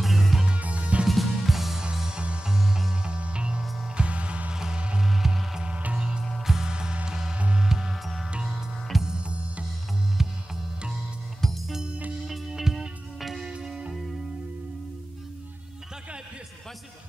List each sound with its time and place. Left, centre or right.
0.0 s music: centre
0.5 s music: right
1.0 s music: centre
2.0 s music: centre
2.5 s music: centre
5.0 s music: centre
5.7 s music: right
5.9 s music: centre
6.7 s music: centre
9.0 s music: centre
10.2 s music: centre
11.4 s music: centre
12.4 s music: centre